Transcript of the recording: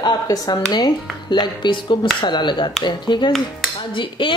आपके सामने leg piece को मसाला लगाते हैं, ठीक है जी। हाँ जी,